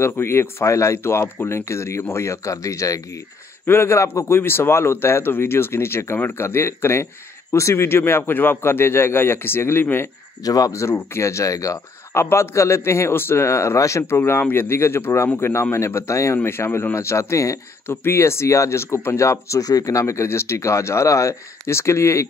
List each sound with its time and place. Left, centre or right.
0.2 s speech: left
3.6 s a man's voice: left
10.4 s a man's voice: left